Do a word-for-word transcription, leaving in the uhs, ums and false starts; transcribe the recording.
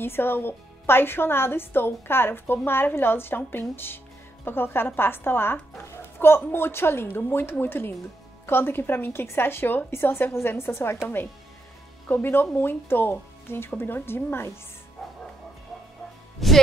Isso, eu apaixonada estou. Cara, ficou maravilhoso. Tirar um print pra colocar na pasta lá. Ficou muito lindo, muito, muito lindo. Conta aqui pra mim o que que você achou e se você vai fazer no seu celular também. Combinou muito. Gente, combinou demais.